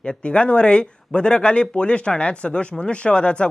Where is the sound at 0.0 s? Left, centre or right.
Left.